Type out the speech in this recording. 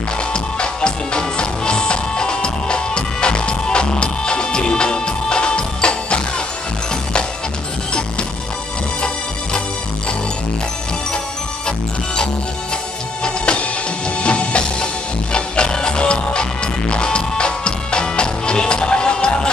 Hasta entonces, chiquita. Eso.